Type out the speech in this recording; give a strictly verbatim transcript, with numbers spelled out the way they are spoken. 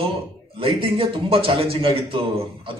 Lighting ತುಂಬಾ challenging ಆಗಿತ್ತು ಅದು.